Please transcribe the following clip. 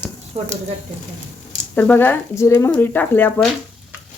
Photo. तर बघा, जिरे मोहरी टाकले आपण.